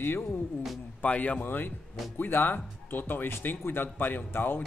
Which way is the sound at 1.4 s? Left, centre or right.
Left.